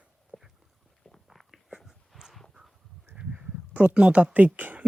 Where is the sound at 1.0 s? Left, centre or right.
Centre.